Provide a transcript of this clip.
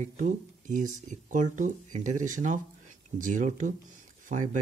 2 is equal to integration of 0 to 5 by.